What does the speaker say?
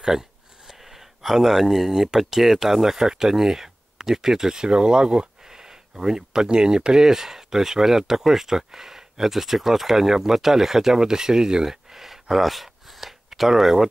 Ткань. Она не потеет, она как-то не впитывает в себя влагу, под ней не преет. То есть вариант такой, что это стеклотканью обмотали хотя бы до середины. Раз. Второе. Вот.